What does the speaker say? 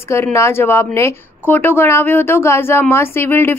લશ્કરના જવાબને ખોટો ગણાવ્યો હતો. ગાઝામાં સિવિલ.